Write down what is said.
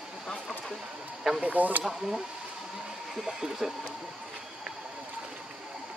ចាំពេលបោរកមក។ បាក់ទូសិន។